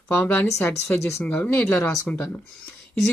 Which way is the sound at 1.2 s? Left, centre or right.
Left.